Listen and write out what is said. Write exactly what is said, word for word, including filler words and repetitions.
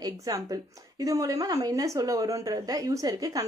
Example. இது மூலயமா நம்ம என்ன சொல்ல வரோன்றத யூசருக்கு.